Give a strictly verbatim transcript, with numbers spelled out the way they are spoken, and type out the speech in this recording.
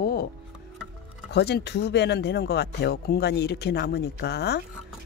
거진 두 배는 되는 것 같아요. 공간이 이렇게 남으니까.